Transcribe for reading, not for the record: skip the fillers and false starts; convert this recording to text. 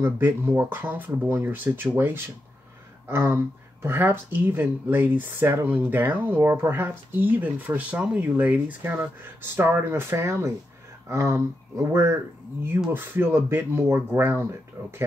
A bit more comfortable in your situation. Perhaps even, ladies, settling down, or perhaps even for some of you ladies, kind of starting a family, where you will feel a bit more grounded, okay?